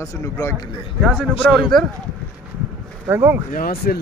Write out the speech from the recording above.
यहाँ से नुब्रा के लिए। यहाँ से नुब्रा और इधर पैंगोंग? यहाँ से।